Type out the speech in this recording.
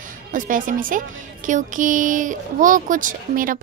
उस पैसे में से, क्योंकि वो कुछ मेरा।